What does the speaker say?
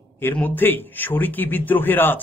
এর মধ্যেই শরিকি বিদ্রোহের আঁচ।